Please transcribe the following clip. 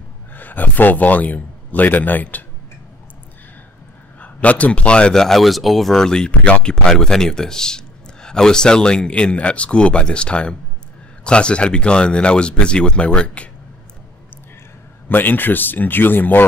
at full volume late at night. Not to imply that I was overly preoccupied with any of this. I was settling in at school by this time. Classes had begun and I was busy with my work. My interest in Julian Morrow